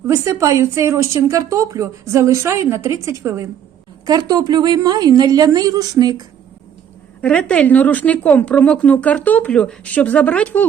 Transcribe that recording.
Висипаю в цей розчин картоплю, залишаю на 30 хвилин. Картоплю виймаю на лляний рушник. Ретельно рушником промокну картоплю, щоб забрати вологу.